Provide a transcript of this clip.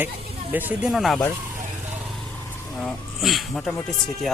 বেশি দিনও না, আবার মোটামুটি স্মৃতি।